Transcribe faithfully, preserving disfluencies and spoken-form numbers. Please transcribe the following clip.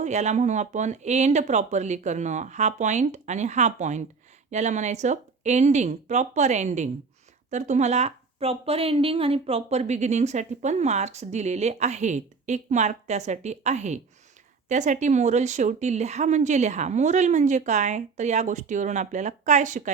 याला म्हणू आपण एंड प्रॉपरली करणं. हा पॉईंट आणि हा पॉईंट, याला म्हणायचं ending, proper ending. तर तुम्हाला प्रॉपर एंडिंग आणि प्रॉपर बिगिनिंगसाठी पण मार्क्स दिलेले आहेत. एक मार्क त्यासाठी आहे. त्यासाठी मोरल शेवटी लिहा म्हणजे लिहा. मोरल म्हणजे काय? तर या गोष्टीवरून आपल्याला काय शिकायचं?